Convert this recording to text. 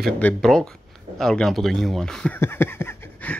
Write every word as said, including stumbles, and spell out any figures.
If they broke, I'm gonna put a new one.